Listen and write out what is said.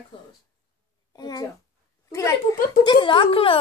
Clothes. And then be like, this is our clothes.